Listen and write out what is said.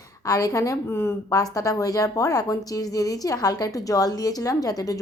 আর এখানে পাস্তাটা হয়ে যাওয়ার পর এখন চিজ দিয়ে দিয়েছি, হালকা একটু জল দিয়েছিলাম যাতে একটু।